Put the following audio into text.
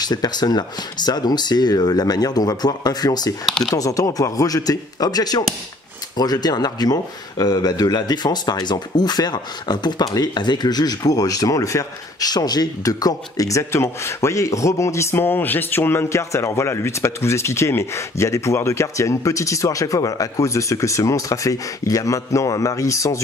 Cette personne-là. Ça, donc, c'est la manière dont on va pouvoir influencer. De temps en temps, on va pouvoir rejeter, objection, rejeter un argument de la défense par exemple, ou faire un pourparler avec le juge pour justement le faire changer de camp exactement. Vous voyez, rebondissement, gestion de main de cartes. Alors voilà, le but c'est pas de tout vous expliquer, mais il y a des pouvoirs de cartes, il y a une petite histoire à chaque fois. Voilà, à cause de ce que ce monstre a fait, il y a maintenant un mari sans